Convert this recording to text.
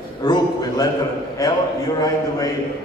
Rook with letter L, you right away.